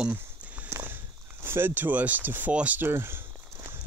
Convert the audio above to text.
Fed to us to foster.